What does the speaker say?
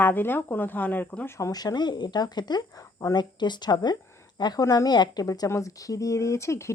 না দিলেও কোনো ধরনের কোনো সমস্যা নেই, এটাও খেতে অনেক টেস্ট হবে। এখন আমি 1 টেবিল চামচ ঘি দিয়ে দিয়েছি। ঘি।